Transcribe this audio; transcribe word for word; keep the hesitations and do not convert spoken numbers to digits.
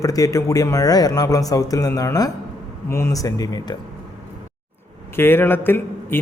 രേഖപ്പെടുത്തിയ ഏറ്റവും കൂടിയ മഴ എറണാകുളം സൗത്തിൽ നിന്നാണ്, മൂന്ന് സെൻറ്റിമീറ്റർ. കേരളത്തിൽ.